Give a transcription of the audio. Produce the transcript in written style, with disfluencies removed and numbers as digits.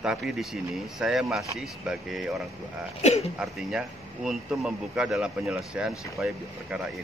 Tapi di sini saya masih sebagai orang tua, artinya untuk membuka dalam penyelesaian supaya perkara ini.